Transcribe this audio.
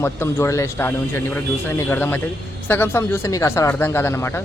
మొత్తం చూడలేదు, స్టార్ట్ నుంచి ఎండింగ్ వరకు చూస్తే మీకు అర్థమవుతుంది. సగం సగం చూస్తే మీకు అసలు అర్థం కాదనమాట.